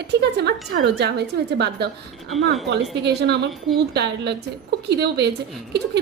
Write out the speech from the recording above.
ঠিক আছে মা, ছাড়ো, যা হয়েছে হয়েছে, বাদ দাও। মা, কলেজ থেকে এসে না আমার খুব টায়ার্ড লাগছে, খুব খিদেও পেয়েছে, কিছু খেতে।